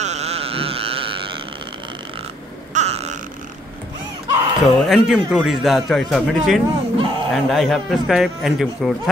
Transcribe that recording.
So Antim crude is the choice of medicine, and I have prescribed Antim crude.